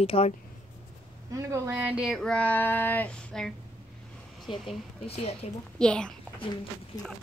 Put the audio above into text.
Retard. I'm gonna go land it right there. See that thing? You see that table? Yeah. Zoom into the table.